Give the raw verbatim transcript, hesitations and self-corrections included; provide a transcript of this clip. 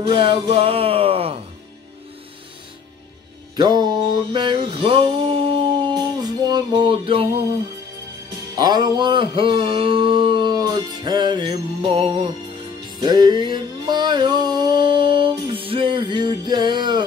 Forever. Don't make me close one more door. I don't wanna hurt anymore. Stay in my arms if you dare.